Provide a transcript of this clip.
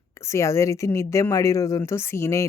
So ಯಾವುದೇ ರೀತಿ ನಿದ್ದೆ ಮಾಡಿರೋದಂತೂ ಸೀನೇ.